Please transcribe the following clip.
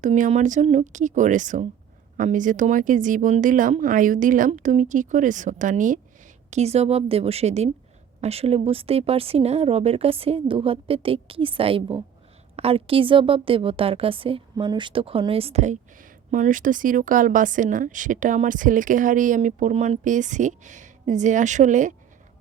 তুমি আমার জন্য কি করেছো? আমি যে তোমাকে জীবন দিলাম, আয়ু দিলাম, তুমি কি করেছো তা নিয়ে কি জবাব দেব সেদিন? আসলে বুঝতেই পারছি না রবের কাছে দুহাত পেতে কি চাইবো আর কি জবাব দেব তার কাছে। মানুষ তো ক্ষণস্থায়ী, মানুষ তো চিরকাল বাঁচে না। সেটা আমার ছেলেকে হারিয়ে আমি প্রমাণ পেয়েছি যে আসলে।